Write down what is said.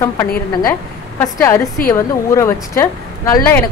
பண்ணியிருந்தேங்க. ஃபஸ்ட்டு அரிசியை வந்து ஊற வச்சுட்டு நல்லா எனக்கு.